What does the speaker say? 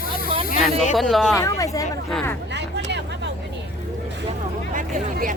นั่นก็คนรอ ไปใส่มันค่ะ